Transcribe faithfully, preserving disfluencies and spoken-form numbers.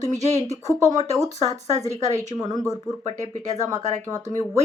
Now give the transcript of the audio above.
तुम्ही जयंती खूप मोठ्या उत्साहात साजरी करायची म्हणून भरपूर पट्या पिट्या जमा करा किंवा तुम्ही.